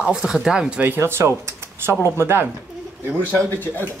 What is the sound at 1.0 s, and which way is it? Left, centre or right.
Speech, right.